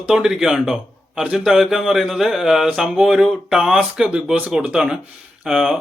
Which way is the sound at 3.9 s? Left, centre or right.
Centre.